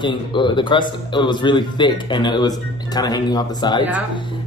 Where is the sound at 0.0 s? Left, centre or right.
Centre.